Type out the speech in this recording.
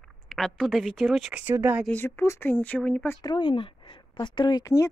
Оттуда ветерочек сюда. Здесь же пусто, ничего не построено. Построек нет.